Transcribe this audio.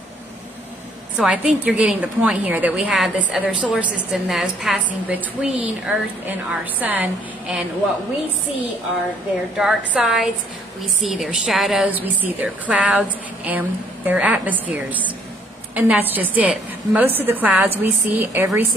So I think you're getting the point here that we have this other solar system that is passing between Earth and our sun, and what we see are their dark sides, we see their shadows, we see their clouds, and their atmospheres. And that's just it. Most of the clouds we see every